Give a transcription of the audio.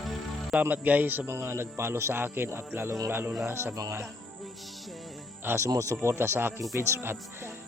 Salamat guys sa mga nag-follow sa akin at lalong lalo na sa mga sumusuporta sa aking page at